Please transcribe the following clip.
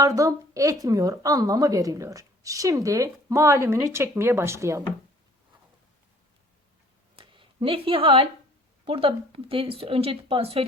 Yardım etmiyor anlamı veriliyor. Şimdi malumunu çekmeye başlayalım. Nefihal burada önce.